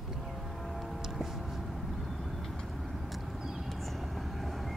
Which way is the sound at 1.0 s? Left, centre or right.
Centre.